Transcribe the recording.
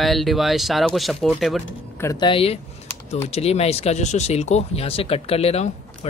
Device सारा कुछ supportable करता है ये। तो चलिए मैं इसका जो सो सील को यहाँ से कट कर ले रहा हूँ।